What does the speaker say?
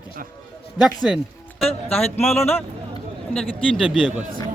দেখছেন জাহিদ মাওলানা উনি আর কি তিনটে বিয়ে করছে।